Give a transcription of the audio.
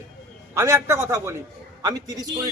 আমি একটা কথা বলি, আমি 30 কোটি।